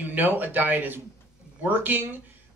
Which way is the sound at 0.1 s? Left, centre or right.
Right.